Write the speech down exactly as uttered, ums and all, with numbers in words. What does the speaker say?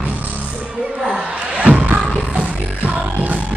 Super well. I can fucking call.